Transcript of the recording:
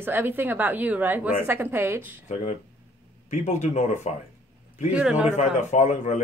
So everything about you, right? What's the second page? Second, people to notify. Please notify the following.